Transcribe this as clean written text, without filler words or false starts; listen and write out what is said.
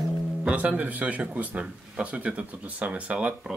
Но на самом деле все очень вкусно. По сути, это тот же самый салат, просто.